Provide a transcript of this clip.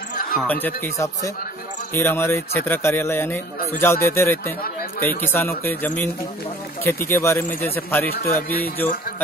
हाँ। पंचायत के हिसाब से। फिर हमारे क्षेत्र कार्यालय यानी सुझाव देते रहते हैं कई किसानों के जमीन खेती के बारे में, जैसे फॉरेस्ट अभी जो।